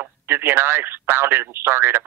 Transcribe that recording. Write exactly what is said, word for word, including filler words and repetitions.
Dizzy and I founded and started a